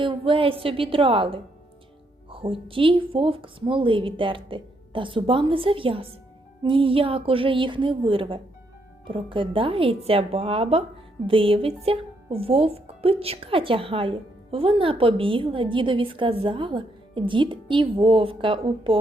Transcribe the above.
Весь обідрали. Хотів вовк смоли віддерти, та зубами зав'яз, ніяк уже їх не вирве. Прокидається баба, дивиться, вовк бичка тягає. Вона побігла, дідові сказала, дід і вовка у